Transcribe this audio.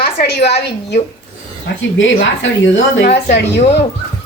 વાસળિયું આવી ગયું. પછી બે વાસળીઓ જો ને. વાસળિયું.